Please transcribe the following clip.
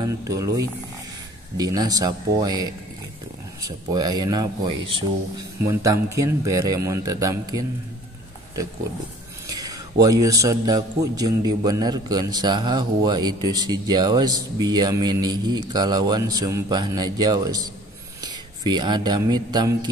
Tuluy dina sapoe gitu. Sapoe ayeuna poe isuk mun tamkin bere, mun teu tamkin teu kudu. Wa yusaddaqu jeung dibenerkeun saha huwa itu si jawaz biyaminihi kalawan sumpahna jawaz fi adami tamkin.